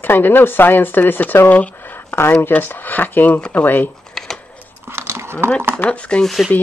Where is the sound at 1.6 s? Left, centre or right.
Left.